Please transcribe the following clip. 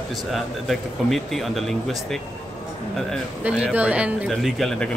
This, the Committee on the Linguistic, the Legal and